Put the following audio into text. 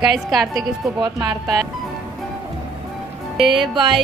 Guys Kartik इसको बहुत मारता है। ए भाई।